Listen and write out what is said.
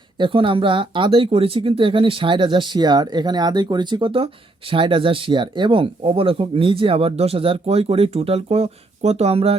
এখন আমরা আদায় করেছি কিন্তু এখানে 60,000 শেয়ার, এখানে আদায় করেছি কত? 60,000 শেয়ার, এবং অবলেখক নিজে আবার 10,000 ক্রয় করে টোটাল কত আমরা